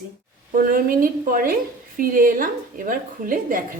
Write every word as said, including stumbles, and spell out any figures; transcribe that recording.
পনেরো মিনিট পরে ফিরে এলাম, এবার খুলে দেখা।